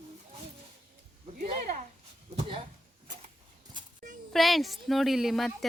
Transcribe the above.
Friends ನೋಡಿ ಇಲ್ಲಿ ಮತ್ತೆ.